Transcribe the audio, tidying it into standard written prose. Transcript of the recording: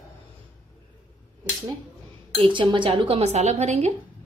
इसमें 1 चम्मच आलू का मसाला भरेंगे।